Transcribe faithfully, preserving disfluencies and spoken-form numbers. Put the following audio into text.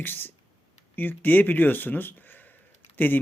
Yükleyebiliyorsunuz. Dediğim.